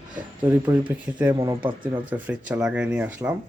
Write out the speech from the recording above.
তো এর পরিপ্রেক্ষিতে মনোপাত্তিনতে ফ্রিজটা লাগাই নিয়ে আসলাম।